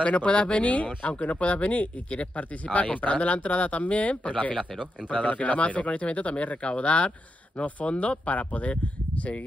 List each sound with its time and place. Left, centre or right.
0.0 s speech: left
8.3 s speech: left